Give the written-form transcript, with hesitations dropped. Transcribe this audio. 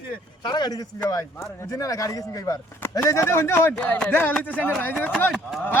সারা গাড়ি গেছেন ভাই, বুঝছেন না? গাড়ি গেছেন এবার। এই যে দেখুন দেখুন, দেখা লইতেছেন না, এই যে দেখছেন।